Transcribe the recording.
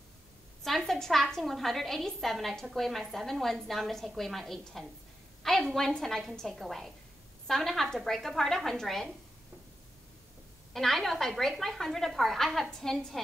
So I'm subtracting 187. I took away my 7 ones. Now I'm going to take away my 8 tens. I have 1 10 I can take away. So I'm going to have to break apart 100. And I know if I break my 100 apart, I have 10 tens.